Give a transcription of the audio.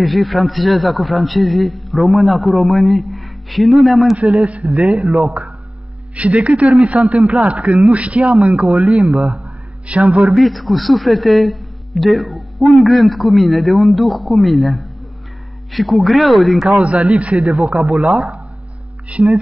Și franceza cu francezii, româna cu românii și nu ne-am înțeles deloc. Și de câte ori mi s-a întâmplat când nu știam încă o limbă și am vorbit cu suflete de un gând cu mine, de un duh cu mine și cu greu din cauza lipsei de vocabular, și ne